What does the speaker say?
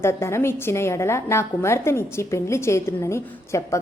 ధనమిచ్చిన ఎడల నా కుమార్తెనిచ్చి పెండ్లి చేతునని చెప్ప.